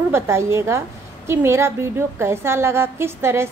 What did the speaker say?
बताइएगा कि मेरा वीडियो कैसा लगा, किस तरह।